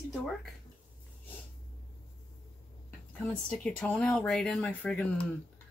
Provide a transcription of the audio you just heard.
You dork. Come and stick your toenail right in my friggin'